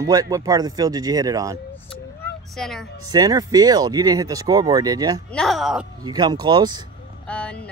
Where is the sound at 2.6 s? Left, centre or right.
Centre.